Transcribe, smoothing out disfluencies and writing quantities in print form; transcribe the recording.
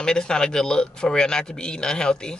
It is not a good look, for real, not to be eating unhealthy.